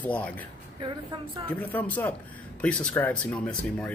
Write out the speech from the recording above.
Vlog? Give it a thumbs up. Give it a thumbs up. Please subscribe so you don't miss any more.